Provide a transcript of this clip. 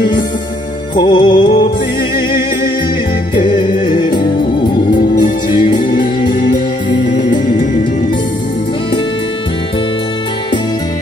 何必计有情？